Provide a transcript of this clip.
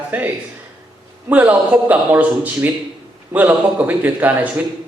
Faith. เมื่อเราพบกับมรสุมชีวิต เมื่อเราพบกับวิกฤตการณ์ในชีวิต